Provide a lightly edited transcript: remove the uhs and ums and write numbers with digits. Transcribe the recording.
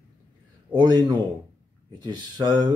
All in all, it is so